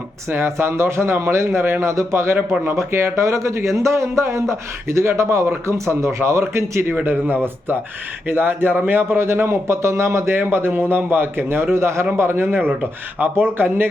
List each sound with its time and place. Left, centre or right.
0.3 s a man's voice: right
1.5 s a man's voice: right
2.3 s a man's voice: right
2.7 s a man's voice: right
6.9 s a man's voice: right
10.3 s a man's voice: right